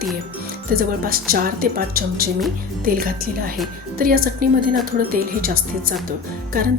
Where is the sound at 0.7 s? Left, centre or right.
Centre.